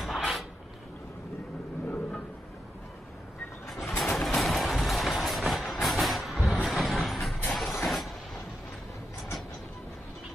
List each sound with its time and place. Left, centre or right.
0.0 s a sound: centre
3.6 s bird: centre
4.0 s vehicle: centre